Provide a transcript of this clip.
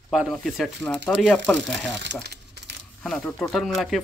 बाद बाकी सेट्स में आता है। और ये एप्पल का है आपका, है ना। तो टोटल मिला के।